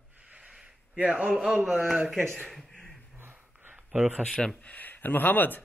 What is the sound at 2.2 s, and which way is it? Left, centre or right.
Speech, centre.